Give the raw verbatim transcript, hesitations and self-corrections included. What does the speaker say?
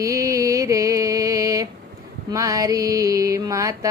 રે. મારી માતા.